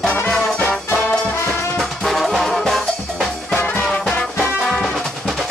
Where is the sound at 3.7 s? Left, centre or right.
Centre.